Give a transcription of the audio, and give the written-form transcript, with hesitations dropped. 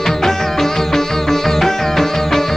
(no speech)